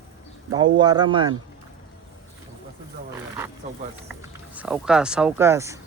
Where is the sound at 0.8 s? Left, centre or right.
Centre.